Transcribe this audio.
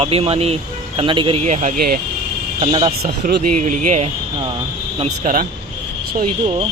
ಅಭಿಮಾನಿ ಕನ್ನಡಿಗರಿಗೆ ಹಾಗೆ ಕನ್ನಡ ಸಹೃದಯಿಗಳಿಗೆ ನಮಸ್ಕಾರ. ಸೊ ಇದು